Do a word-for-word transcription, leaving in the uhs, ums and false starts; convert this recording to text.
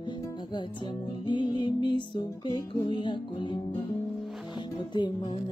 Na kati ya molili, miso mpe koya kolemba motema.